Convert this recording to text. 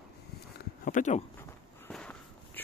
А пойдем.